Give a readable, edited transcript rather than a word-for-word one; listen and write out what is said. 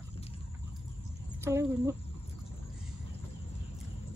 Kalau.